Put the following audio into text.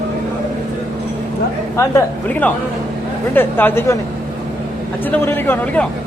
ആ ഉണ്ട്, വിളിക്കണോ? ഉണ്ട്, താഴത്തേക്ക് വന്നേ. അച്ഛന്റെ മുറിയിലേക്ക് വേണോ? വിളിക്കണോ?